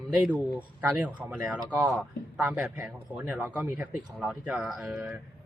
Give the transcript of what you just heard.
ได้ดูการเล่นของเขามาแล้ว แล้วก็ตามแบบแผนของโค้ชเนี่ยเราก็มีแท็กติกของเราที่จะ